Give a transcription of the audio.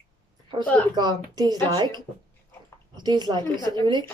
Összegyűlik a 10 like. A 10 like összegyűlik.